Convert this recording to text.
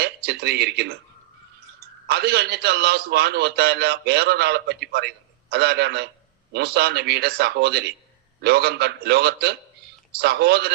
ചിത്രീകരിക്കുന്നത്. അത് കഴിഞ്ഞിട്ട് അള്ളാഹു സുബ്ഹാനഹു വതആല വേറൊരാളെ പറ്റി പറയുന്നുണ്ട്. അതാരാണ്? മൂസാ നബിയുടെ സഹോദരി. ലോകത്ത് സഹോദര